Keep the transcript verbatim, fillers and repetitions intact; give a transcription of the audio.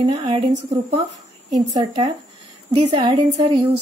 In add-ins group of Insert tab. These add-ins are used.